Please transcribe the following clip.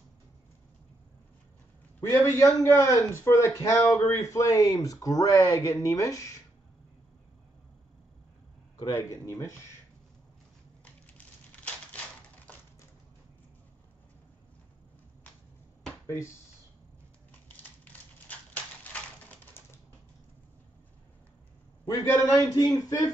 We have a Young Guns for the Calgary Flames, Greg Nemisz. Greg Nemisz. Base. We've got a 1950.